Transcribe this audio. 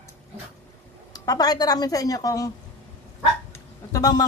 Papakita namin sa inyo kung ito bang.